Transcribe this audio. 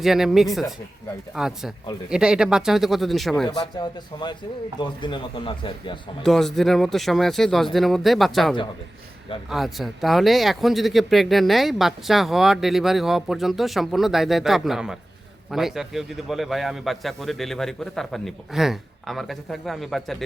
Mix আছে। গাড়িটা। আচ্ছা। Already। এটা এটা বাচ্চা হতে কতদিন সময় আছে? বাচ্চা হতে সময় আছে 10 দিনের মতন আছে আর কি, আর সময়। 10 দিনের মতো সময় আছে, 10 দিনের মধ্যে বাচ্চা হবে। হবে গাভীটা। আচ্ছা, তাহলে এখন যদি কেউ প্রেগনেন্ট নেয়, বাচ্চা হওয়া ডেলিভারি হওয়া পর্যন্ত সম্পূর্ণ দায় দায়িত্ব আপনার। আমার। বাচ্চা কেউ যদি বলে ভাই আমি বাচ্চা করে ডেলিভারি করে তারপর নিব, আমার কাছে থাকবে, আমি বাচ্চা।